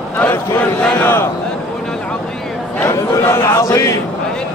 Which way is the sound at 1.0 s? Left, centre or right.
Left.